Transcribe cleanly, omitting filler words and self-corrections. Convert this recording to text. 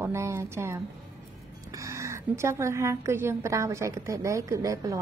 អូនណាចា។ អញ្ចឹងនៅហាងគឺយើងប្រើបច្ចេកទេសដេរគឺដេរប្រ